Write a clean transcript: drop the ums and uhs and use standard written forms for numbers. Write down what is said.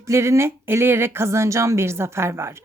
Rakiplerini eleyerek kazanacağın bir zafer var.